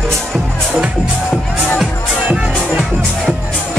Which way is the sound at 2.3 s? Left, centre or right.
Centre.